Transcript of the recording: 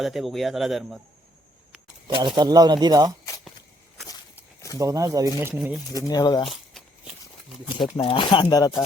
ते बघूया. चला तर मग. तर आता चालला नदीला, बघणार विघ्नेश मी. विघ्नेश बघा, दिसत नाही अंधारात.